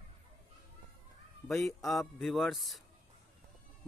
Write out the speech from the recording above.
भाई आप व्यूअर्स।